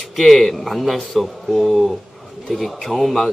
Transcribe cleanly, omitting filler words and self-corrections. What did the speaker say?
쉽게 만날 수 없고 되게 경험.